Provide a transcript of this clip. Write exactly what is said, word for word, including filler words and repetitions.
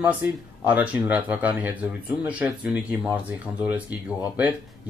Մասին Առաջին լրատվականի հետ զրույցում նշեց Սյունիքի մարզի Խնձորեսկի գյուղապետ։